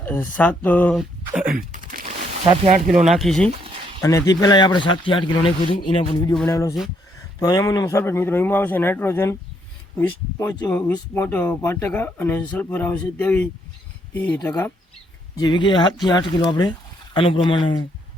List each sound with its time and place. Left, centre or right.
0.3 s speech: centre
1.5 s typing: right
2.5 s speech: right
2.9 s speech: centre
4.0 s speech: centre
15.4 s speech: centre